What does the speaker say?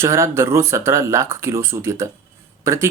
शहरात दररोज 17 लाख किलो सूत येतं. प्रति.